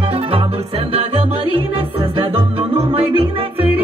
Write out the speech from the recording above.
La mulți ani, dragă Mărine, să-ți dea Domnul numai bine.